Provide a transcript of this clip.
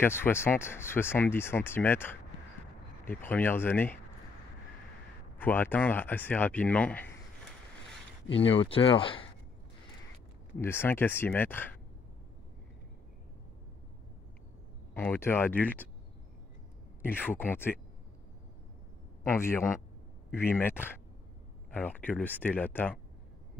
Jusqu'à 60-70 cm les premières années pour atteindre assez rapidement une hauteur de 5 à 6 mètres. En hauteur adulte, il faut compter environ 8 mètres, alors que le stellata